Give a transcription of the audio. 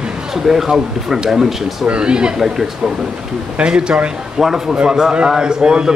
So they have different dimensions. So we would like to explore that too. Thank you, Tony. Wonderful, Father, and all the